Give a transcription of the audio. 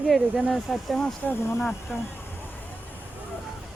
Gate এখানে 4টা 5টা আছে, মানে 8টা।